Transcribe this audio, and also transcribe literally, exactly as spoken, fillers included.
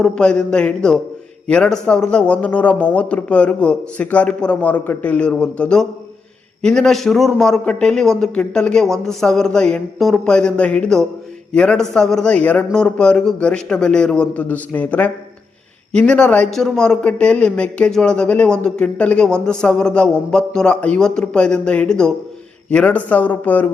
ರೂಪಾಯಿದಿಂದ ಹಿಡಿದು ಎರಡು ಸಾವಿರದ ಒಂದು ನೂರ ಮೂವತ್ತು ರೂಪಾಯಿವರೆಗೂ ಶಿಕಾರಿಪುರ ಮಾರುಕಟ್ಟೆಯಲ್ಲಿ ಇರುವಂಥದ್ದು. ಇಂದಿನ ಶಿರೂರು ಮಾರುಕಟ್ಟೆಯಲ್ಲಿ ಒಂದು ಕ್ವಿಂಟಲ್ಗೆ ಒಂದು ಸಾವಿರದ ಎಂಟುನೂರು ರೂಪಾಯಿದಿಂದ ಹಿಡಿದು ಎರಡು ಸಾವಿರದ ಎರಡು ನೂರು ರೂಪಾಯಿವರೆಗೂ ಗರಿಷ್ಠ ಬೆಲೆ ಇರುವಂಥದ್ದು ಸ್ನೇಹಿತರೆ. ಇಂದಿನ ರಾಯಚೂರು ಮಾರುಕಟ್ಟೆಯಲ್ಲಿ ಮೆಕ್ಕೆಜೋಳದ ಬೆಲೆ ಒಂದು ಕ್ವಿಂಟಲ್ಗೆ ಒಂದು ಸಾವಿರದ ಒಂಬತ್ತು ಐವತ್ತು ರೂಪಾಯಿದಿಂದ ಹಿಡಿದು ಎರಡು ಸಾವಿರ ರೂಪಾಯಿವರೆಗೂ.